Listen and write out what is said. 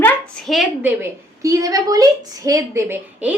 ছেদ দেবে। কি দেবে বলি? ছেদ দেবে। এই।